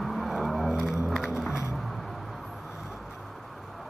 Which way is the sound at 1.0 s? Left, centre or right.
Centre.